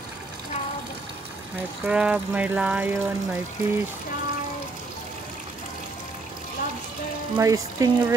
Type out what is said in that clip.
May crab, may lion, may fish, Shark, lobster, may stingray.